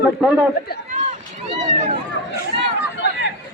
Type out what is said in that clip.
Third.